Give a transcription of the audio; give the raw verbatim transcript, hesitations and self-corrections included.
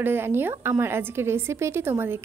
জানিও আমার আজকের রেসিপিটি তোমাদের।